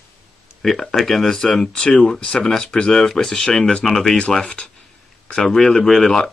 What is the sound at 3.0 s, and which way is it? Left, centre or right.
Speech, centre.